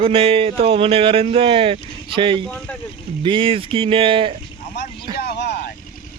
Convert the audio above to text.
তো মনে করেন যে সেই বীজ কিনে। আমার বুঝা হয়।